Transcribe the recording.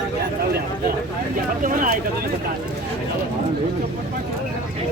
जाऊ द्या. फक्त म्हणा ऐका तुम्ही फक्त.